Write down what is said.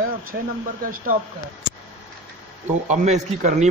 है और 6 नंबर का स्टॉप का है। तो अब मैं इसकी करनी।